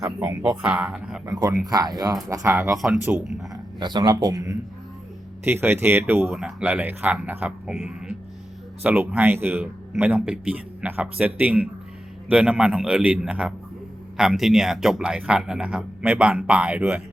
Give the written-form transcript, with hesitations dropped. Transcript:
ครับของพ่อค้านะครับบางคนขายก็ราคาก็ค่อนสูงนะฮะแต่สำหรับผม ที่เคย test ดูนะหลาย ๆ คันนะครับ ผม สรุปให้คือไม่ต้องไปเปลี่ยนนะครับ setting ด้วยน้ำมันของ Öhlins นะครับ ทำที่เนี่ยจบหลายคันแล้วนะครับ ไม่บานปลายด้วย